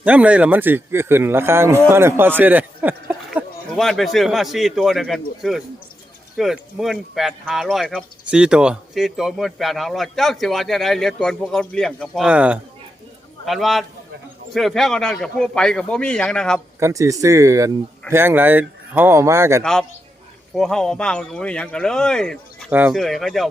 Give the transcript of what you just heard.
ยามใดล่ะมันสิขึ้นราคางัวเนี่ยพ่อเสียเด้ เมื่อวานไปซื้อมาสี่ตัวเนี่ยกันซื้อ 18,500 ครับ สี่ตัว สี่ตัว 18,500 จักสิว่าจะได้เหลือตัวพวกเขาเลี้ยงก็พอ กันว่าซื้อแพงกว่านั้นกับผู้ไปกับบ่มีหยังนะครับ คันสิซื้ออันแพงหลายเฮาเอามากัน ครับ พวกเฮาเอามามันก็บ่มีหยังก็เลย ครับ ซื้อให้เขาเจ้า